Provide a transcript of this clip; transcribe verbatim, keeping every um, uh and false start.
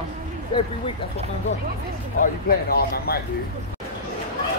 Every week, that's what man's on. Oh, you playing? Oh, man might do.